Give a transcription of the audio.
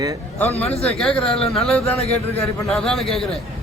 அவன் மனுஷன் கேட்கறாருல, நல்லது தானே கேட்டிருக்காரு. இப்ப நான் தானே கேட்கிறேன்.